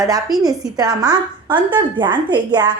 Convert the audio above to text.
આપીને શીતળામાં અંતર ધ્યાન થઈ ગયા.